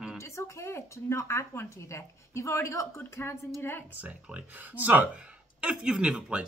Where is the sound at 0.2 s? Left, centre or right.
Left.